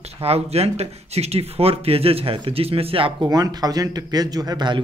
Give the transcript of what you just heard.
1064 pages है, तो जिसमें से आपको 1000 पेज जो है वैल्यू।